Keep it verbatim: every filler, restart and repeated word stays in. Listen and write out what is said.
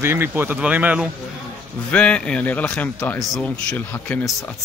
מביאים לי פה את הדברים האלו, ואני אראה לכם את האזור של הכנס עצמו.